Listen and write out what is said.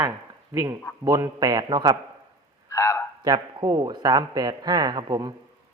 างวิ่งบน8เนาะครับ ครับ จับคู่385ครับผม